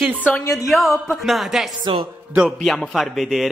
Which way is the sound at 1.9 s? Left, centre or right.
Right.